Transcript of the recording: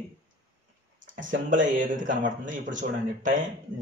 Symbol ఏదైతే కనబడుతుందో ఇప్పుడు చూడండి, టైం.